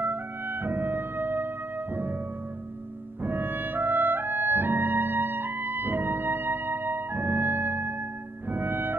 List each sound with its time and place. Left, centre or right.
0.0 s music: right
3.2 s clarinet: right
8.5 s music: right